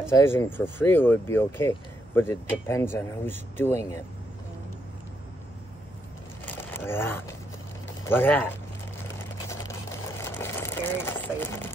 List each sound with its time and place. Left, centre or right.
0.1 s speech: centre
6.4 s a sound: centre
8.0 s speech: centre
9.0 s sewing machine: centre